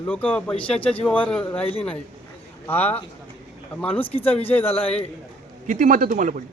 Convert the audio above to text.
लोक पैशाच्या जीवावर राहिली नाही. हा माणुसकीचा विजय झाला आहे. किती मतं तुम्हाला पडली?